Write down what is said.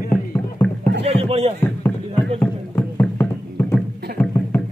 मुखिया जी बढ़िया से।